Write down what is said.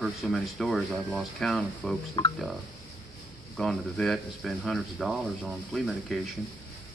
Heard so many stories, I've lost count of folks that gone to the vet and spent hundreds of dollars on flea medication.